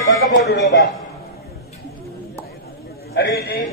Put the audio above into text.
பக்கம் போட்டு விடுங்கப்பா. ஹரிஜி.